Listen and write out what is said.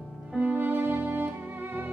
(no speech)